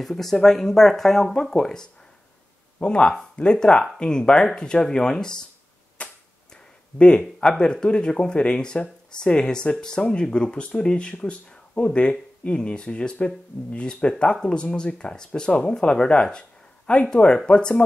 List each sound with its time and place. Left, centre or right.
0.0 s speech: centre
6.0 s a sound: left
6.5 s speech: centre